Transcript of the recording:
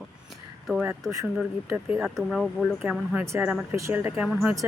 তো এত সুন্দর গিফটটা পেয়ে, আর তোমরাও বলো কেমন হয়েছে আর আমার ফেসিয়ালটা কেমন হয়েছে।